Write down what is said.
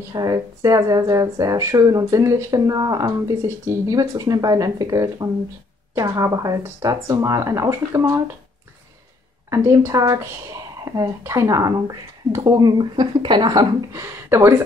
Ich halt sehr, sehr, sehr, sehr schön und sinnlich finde, wie sich die Liebe zwischen den beiden entwickelt und ja, habe halt dazu mal einen Ausschnitt gemalt. An dem Tag, keine Ahnung, Drogen, keine Ahnung, da wollte ich es